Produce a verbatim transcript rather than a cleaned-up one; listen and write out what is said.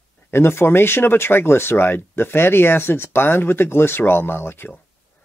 In the formation of a triglyceride, the fatty acids bond with the glycerol molecule.